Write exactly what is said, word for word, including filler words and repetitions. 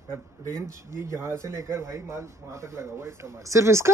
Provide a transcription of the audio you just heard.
Range ये यहाँ से लेकर भाई माल वहां तक लगा हुआ है इसका माल। सिर्फ इसका।